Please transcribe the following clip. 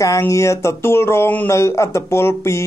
ការងារទទួលរងនៅឥទ្ធិពលពី